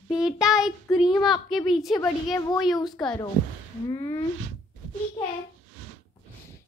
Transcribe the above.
बेटा एक क्रीम आपके पीछे पड़ी है, वो यूज करो। ठीक है।